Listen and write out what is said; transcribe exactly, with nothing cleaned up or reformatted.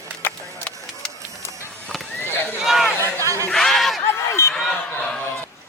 จากที่เราได้พูด รอบก่อนรอง